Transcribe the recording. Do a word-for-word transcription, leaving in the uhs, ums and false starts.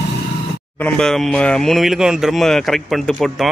இப்போ நம்ம மூணு வீலுக்கும் ட்ரம்மை கரெக்ட் பண்ணிட்டு போட்டோம்.